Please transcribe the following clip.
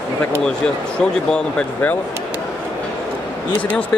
Uma tecnologia show de bola no pedivela. E você tem uns